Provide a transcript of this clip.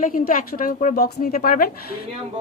কিন্তু 100 টাকা করে বক্স নিতে পারবেন।